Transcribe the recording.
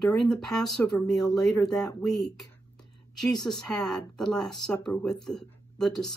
During the Passover meal later that week, Jesus had the Last Supper with the disciples.